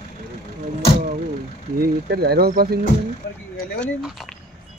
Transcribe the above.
ఇక్కడ హైదరాబాద్ పాసింగ్ ఉంది. 11.